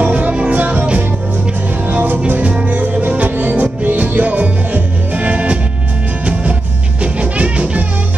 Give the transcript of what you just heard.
Everything would be okay.